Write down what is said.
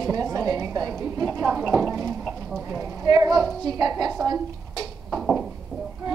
Missing anything. Here, look, she got personne.